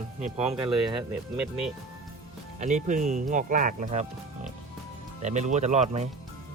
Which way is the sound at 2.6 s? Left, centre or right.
Right.